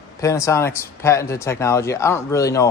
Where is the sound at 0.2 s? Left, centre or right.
Centre.